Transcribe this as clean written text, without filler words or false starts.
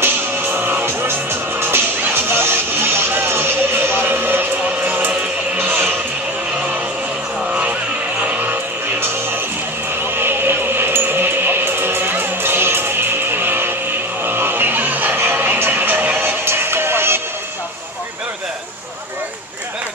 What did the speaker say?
You're better at that. You're better.